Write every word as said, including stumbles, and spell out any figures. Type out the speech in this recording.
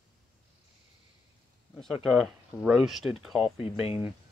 It's like a roasted coffee bean.